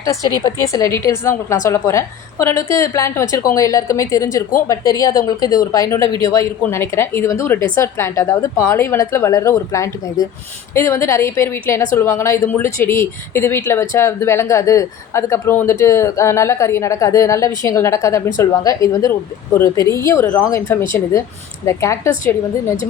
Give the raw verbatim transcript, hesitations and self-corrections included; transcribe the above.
Cactus செடியை பற்றிய சில டீட்டெயில்ஸ் தான் உங்களுக்கு நான் சொல்ல போகிறேன். ஓரளவுக்கு பிளான்ட் வச்சுருக்கவங்க எல்லாருக்குமே தெரிஞ்சிருக்கும். பட் தெரியாதவங்களுக்கு இது ஒரு பயனுள்ள வீடியோவாக இருக்கும்னு நினைக்கிறேன். இது வந்து ஒரு டெசர்ட் பிளான்ட், அதாவது பாலைவனத்தில் வளர்கிற ஒரு பிளான்ட்டுங்க இது. இது வந்து நிறைய பேர் வீட்டில் என்ன சொல்லுவாங்கன்னா, இது முள்ளு செடி, இது வீட்டில் வச்சா இது விளங்காது, அதுக்கப்புறம் வந்துட்டு நல்ல காரியம் நடக்காது, நல்ல விஷயங்கள் நடக்காது அப்படின்னு சொல்லுவாங்க. இது வந்து ஒரு ஒரு பெரிய ஒரு ராங் இன்ஃபர்மேஷன் இது. இந்த கேக்டஸ் செடி வந்து நிஜம்.